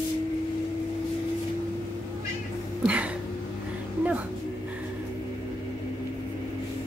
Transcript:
No.